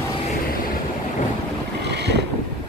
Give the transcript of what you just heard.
(no speech)